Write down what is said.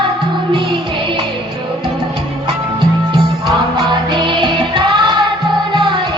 তুমি হে প্রভু, আমাদের প্রার্থনা।